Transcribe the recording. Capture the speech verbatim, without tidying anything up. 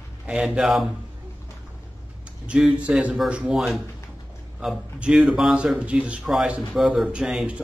And um, Jude says in verse one, uh, Jude, a bondservant of Jesus Christ and brother of James, to